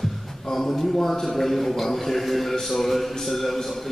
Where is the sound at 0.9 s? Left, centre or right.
Left.